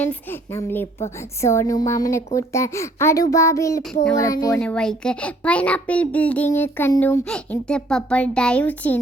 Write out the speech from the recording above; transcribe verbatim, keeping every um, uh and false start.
നമ്മളിപ്പോൾ സോനു മാമനെ കൂട്ടാൻ അരുബാബിൽ നമ്മൾ പോണ വഴിക്ക് പൈനാപ്പിൾ ബിൽഡിങ് കണ്ടു. എന്നിട്ട് പപ്പ ഡൈവ്.